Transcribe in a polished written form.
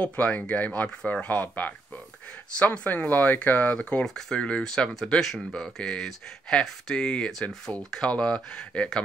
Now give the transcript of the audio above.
Playing game, I prefer a hardback book. Something like the Call of Cthulhu 7th edition book is hefty, it's in full colour, it comes